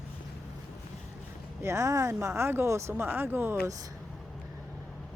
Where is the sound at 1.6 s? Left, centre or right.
Right.